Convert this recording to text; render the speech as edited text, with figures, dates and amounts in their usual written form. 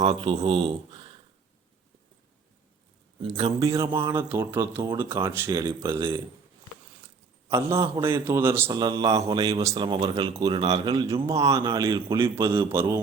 கம்பீரமான தோற்றத்தோடு காட்சியளிப்பது. அல்லாஹுடைய தூதர் ஸல்லல்லாஹு அலைஹி வஸல்லம் அவர்கள் கூறினார்கள், ஜும்ஆ நாளில் குளிப்பது பருவ